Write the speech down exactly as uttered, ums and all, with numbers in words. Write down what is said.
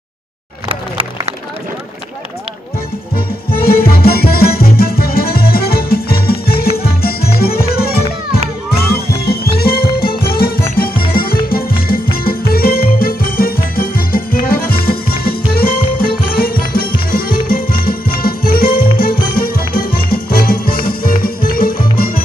(no speech)